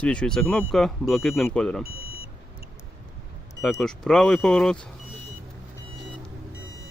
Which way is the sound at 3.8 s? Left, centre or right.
Centre.